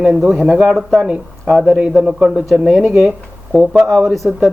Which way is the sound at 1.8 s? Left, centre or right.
Centre.